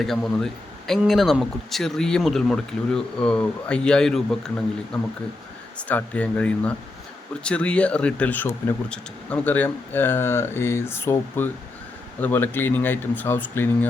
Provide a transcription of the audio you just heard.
സംസാരിക്കാൻ പോകുന്നത് എങ്ങനെ നമുക്ക് ചെറിയ മുതൽ മുടക്കിൽ ഒരു 5000 രൂപ ഉണ്ടെങ്കിൽ നമുക്ക് സ്റ്റാർട്ട് ചെയ്യാൻ കഴിയുന്ന ഒരു ചെറിയ റീറ്റെയിൽ ഷോപ്പിനെ കുറിച്ചിട്ട്. നമുക്കറിയാം, ഈ സോപ്പ്, അതുപോലെ cleaning items, house cleaning.